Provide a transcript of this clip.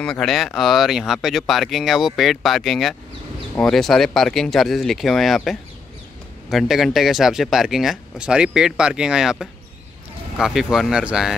में खड़े हैं और यहाँ पे जो पार्किंग है वो पेड पार्किंग है और ये सारे पार्किंग चार्जेस लिखे हुए हैं यहाँ पे। घंटे घंटे के हिसाब से पार्किंग है और सारी पेड पार्किंग है यहाँ पे। काफ़ी फॉरेनर्स आए हैं।